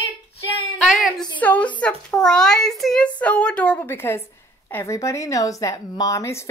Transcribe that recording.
I am so surprised. He is so adorable because everybody knows that mommy's